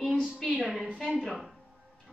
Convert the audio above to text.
Inspiro en el centro.